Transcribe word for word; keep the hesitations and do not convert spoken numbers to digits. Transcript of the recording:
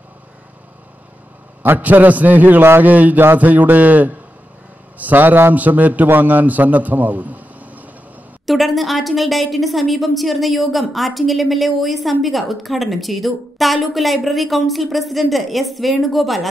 അക്ഷരസ്നേഹികളാകെ ഈ ജാഥയുടെ സാരാംശം ഏറ്റുവാങ്ങാൻ സന്നദ്ധമാവുന്നു. തുടർന്ന് ആറ്റിങ്ങൽ ഡയറ്റിന് സമീപം ചേർന്ന യോഗം Attingal M L A O S Ambika ഉദ്ഘാടനം ചെയ്തു. Taluk library council president S Venugopal.